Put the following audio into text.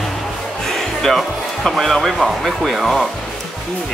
เดี๋ยวทำไมเราไม่บอกไม่คุยกับเขาพี่